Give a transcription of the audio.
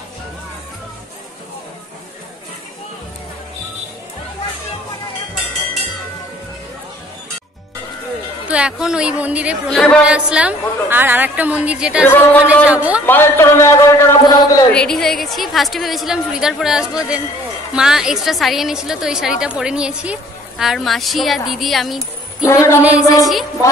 তো এখন ওই মন্দিরে প্রণাম করে আসলাম, আর আরেকটা মন্দির যেটা আছে ওখানে যাব। রেডি হয়ে গেছি। ফার্স্টে ভেবেছিলাম চুড়িদার পরে আসবো, দেন মা এক্সট্রা শাড়ি এনেছিল, তো এই শাড়িটা পরে নিয়েছি। আর মাসি আর দিদি আমি তিনজন মিলে এসেছি।